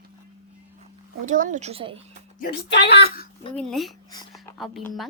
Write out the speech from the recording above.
어디 갔노 주사위? 여기 있잖아. 여기 있네. 아, 민망.